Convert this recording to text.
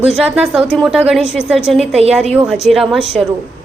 ગુજરાતના સૌથી મોટા ગણેશ વિસર્જનની તૈયારીઓ હજીરામાં શરૂ.